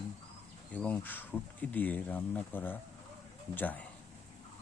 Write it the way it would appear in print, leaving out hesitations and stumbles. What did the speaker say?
এবং শুটকি দিয়ে রান্না করা যায়।